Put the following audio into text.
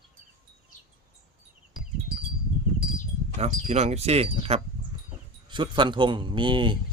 เอาพี่น้อง FC นะครับ ชุดฟันธงมี